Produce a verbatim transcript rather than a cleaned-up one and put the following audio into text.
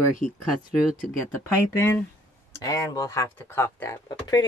Where he cut through to get the pipe in, and we'll have to caulk that, but pretty.